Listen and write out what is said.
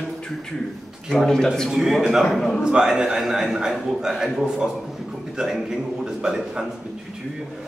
Tütü. Känguru mit Tütü, genau. Das war ein Einwurf aus dem Publikum, bitte ein Känguru, das Ballett tanzt mit Tütü.